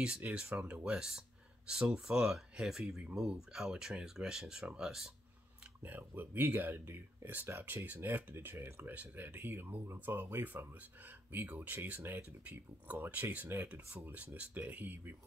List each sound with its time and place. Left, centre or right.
0.2 s speech: centre
5.8 s speech: right
13.0 s speech: right